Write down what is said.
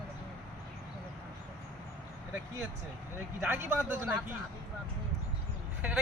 এটা কি হচ্ছে? এটা কি রাখি বাঁধতেছে নাকি? এটা?